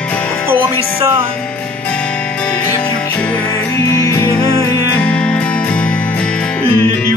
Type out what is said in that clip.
For me, son, if you can. If you